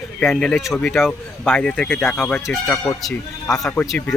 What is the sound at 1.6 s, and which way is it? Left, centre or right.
Speech, centre.